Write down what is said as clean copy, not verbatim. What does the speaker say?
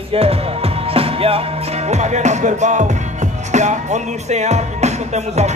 Guerra, yeah, uma guerra verbal, yeah, onde uns têm arma e nós só temos a.